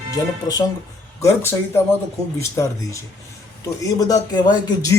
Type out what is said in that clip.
જેનો પ્રસંગ ગર્ગ સંહિતામાં તો ખૂબ વિસ્તારથી છે. તો એ બધા કહેવાય કે જીવ.